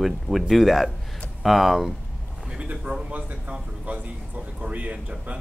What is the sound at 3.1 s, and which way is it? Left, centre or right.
Speech, right.